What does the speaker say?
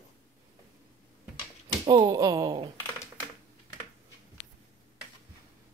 Oh, oh.